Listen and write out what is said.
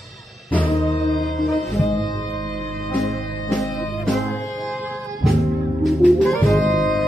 (no speech)